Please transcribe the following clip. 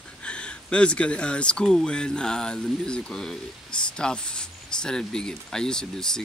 Basically, school, when the musical stuff started beginning, I used to do.